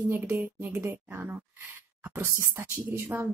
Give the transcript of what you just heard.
Někdy, někdy ráno. A prostě stačí, když vám